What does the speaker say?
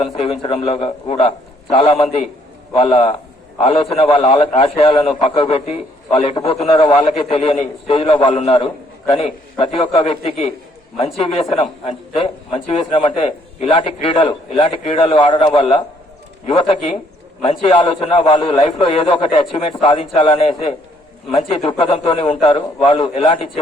సేవించడంలో కూడా చాలా మంది వాళ్ళ ఆలోచన, వాళ్ళ ఆశయాలను పక్కకు పెట్టి వాళ్ళు ఎటుపోతున్నారో వాళ్ళకే తెలియని స్టేజ్ లో వాళ్ళు ఉన్నారు. కానీ ప్రతి ఒక్క వ్యక్తికి మంచి వ్యసనం అంటే ఇలాంటి క్రీడలు ఆడడం వల్ల యువతకి మంచి ఆలోచన, వాళ్ళు లైఫ్ లో ఏదో ఒకటి అచీవ్మెంట్ సాధించాలనేసి మంచి దృక్పథంతోనే ఉంటారు. వాళ్ళు ఎలాంటి.